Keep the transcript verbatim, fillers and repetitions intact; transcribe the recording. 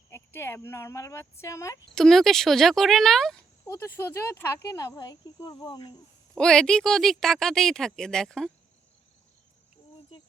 একটা অ্যাবনর্মাল বাচ্চা আমার। তুমি ওকে সোজা করে নাও। ও তো সোজা হয়ে থাকে না ভাই, কি করব আমি? ও এদিক ওদিক তাকাতেই থাকে, দেখো। ও যে।